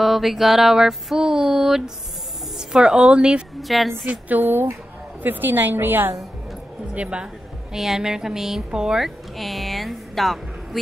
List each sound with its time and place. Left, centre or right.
0.0 s a sound: centre
3.6 s a woman's voice: centre
4.3 s a woman's voice: right
6.9 s speech: centre
7.7 s a sound: centre
8.6 s speech: centre